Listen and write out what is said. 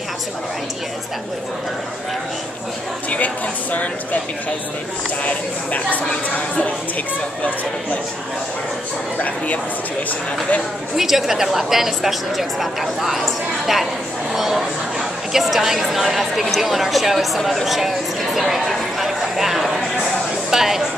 Have some other ideas that would. Do you get concerned that because they've died and come back so many times that it takes some of the sort of like gravity of the situation out of it? We joke about that a lot. Ben especially jokes about that a lot. That, well, I guess dying is not as big a deal on our show as some other shows, considering you can kind of come back. But